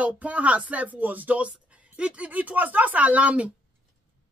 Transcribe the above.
Upon herself was just, it was just alarming.